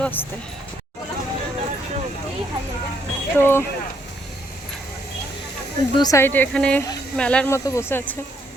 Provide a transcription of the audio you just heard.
আসতে। তো দু সাইডে এখানে মেলার মতো বসে আছে।